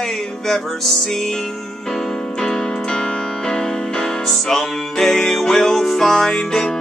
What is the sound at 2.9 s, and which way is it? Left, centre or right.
Music, centre.